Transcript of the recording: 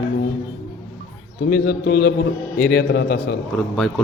तुम्ही जर तुळजापूर एरियात राहत असाल, परत बायको.